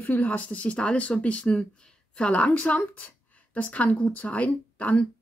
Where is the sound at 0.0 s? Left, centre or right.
Left.